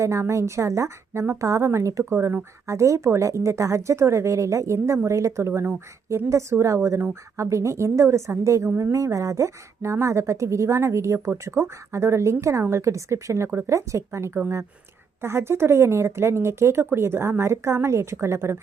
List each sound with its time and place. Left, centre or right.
0.0 s a woman's voice: right
13.5 s speech: right
13.7 s a woman's voice: right